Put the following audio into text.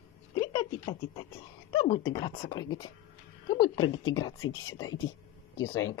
Три-тати-тати-тати. Кто будет играться, прыгать? Кто будет прыгать, играться? Иди сюда, иди. Иди, зайка.